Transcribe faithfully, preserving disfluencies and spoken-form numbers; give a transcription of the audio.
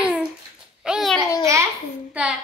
Is the F, the.